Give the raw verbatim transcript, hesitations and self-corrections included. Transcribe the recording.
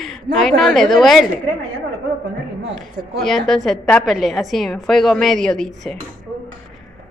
Ay, no le No, pero yo ya le puse duele. crema, ya no le puedo poner limón, se corta. Y entonces tápele, así, en fuego medio, dice. Uh.